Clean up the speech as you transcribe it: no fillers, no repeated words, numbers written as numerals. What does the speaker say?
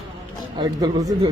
আরেক দল বলছে।